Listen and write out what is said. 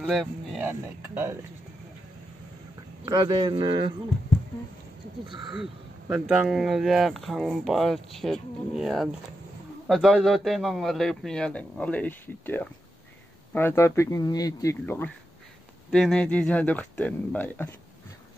Lemniane kare. Karene. Matang ya khangpa chet nial. Ata zo te nang le nial le shi te. Ata pik ni tik lo. Tene ti ja duk ten bai.